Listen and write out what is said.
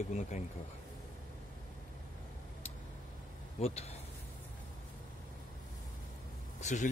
На коньках. Вот, к сожалению,